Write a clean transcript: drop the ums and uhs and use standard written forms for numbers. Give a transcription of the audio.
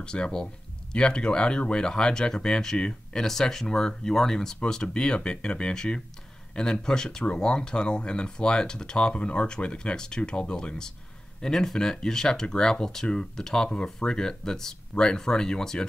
Example, you have to go out of your way to hijack a Banshee in a section where you aren't even supposed to be in a Banshee, and then push it through a long tunnel and then fly it to the top of an archway that connects two tall buildings. In Infinite, you just have to grapple to the top of a frigate that's right in front of you once you